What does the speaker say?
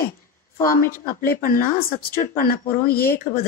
Format apply பண்ணலாம். Substitute பண்ண போகிறோம். ஏக்கு பதில்.